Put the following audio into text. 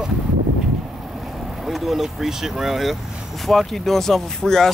We ain't doing no free shit around here. Before I keep doing something for free, I